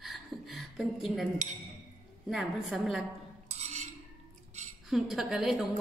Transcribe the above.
เพิ่นกินอันน้ำเพิ่นสำลัก จอยก็เลยหลง